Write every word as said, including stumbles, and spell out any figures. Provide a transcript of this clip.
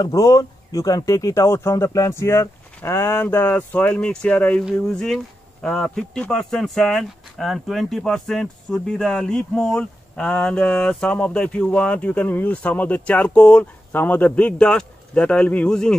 Grown, you can take it out from the plants here. And the soil mix here I will be using uh, fifty percent sand and twenty percent should be the leaf mold, and uh, some of the, if you want, you can use some of the charcoal, some of the brick dust that I will be using.